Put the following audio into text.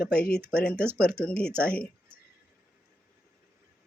पाहिजे इथपर्यंतच परतून घ्यायचं आहे.